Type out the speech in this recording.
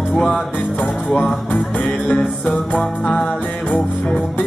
Toi, détends-toi et laisse-moi aller au fond des